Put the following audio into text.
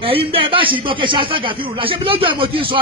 Ẹ̀yin bẹ́ẹ̀ bá ṣì gbọ́ kẹ́sì aságàfírù láṣẹ bí lójú ẹ̀ mo ti ń sọ.